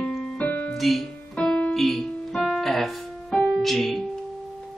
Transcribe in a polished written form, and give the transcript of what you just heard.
D, E, F, G.